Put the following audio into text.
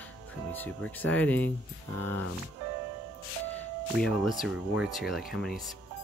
It's gonna be super exciting. We have a list of rewards here, like how many.